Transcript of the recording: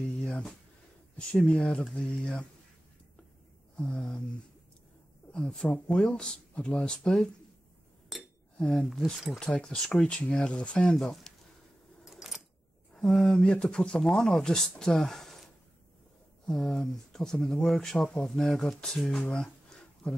The shimmy out of the front wheels at low speed, and this will take the screeching out of the fan belt. You have to put them on. I've just got them in the workshop. I've now got to got a